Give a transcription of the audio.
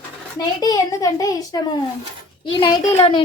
Nightie ఎందుకంటే ఇష్టము. ఈ నైటీలో నేను.